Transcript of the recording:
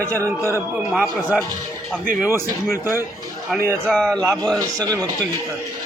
त्याच्यानंतर महाप्रसाद अगदी व्यवस्थित मिळतो आहे आणि याचा लाभ सगळे भक्त घेतात.